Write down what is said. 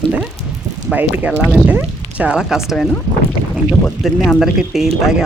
బయటికి వెళ్ళాలంటే చాలా కష్టమేను. ఇంకా పొద్దున్నే అందరికీ టీలు తాగి.